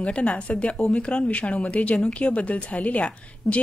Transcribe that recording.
संघटना सध्या ओमिक्रॉन विषाणूमध्ये जनुकीय बदल झालेल्या जे.